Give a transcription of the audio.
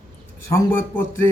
সংবাদপত্রে।